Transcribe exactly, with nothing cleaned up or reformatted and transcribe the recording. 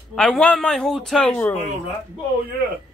I want my hotel room. Spoiled rotten. Oh, yeah.